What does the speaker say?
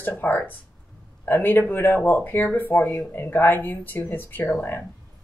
Of hearts, Amida Buddha will appear before you and guide you to his Pure Land.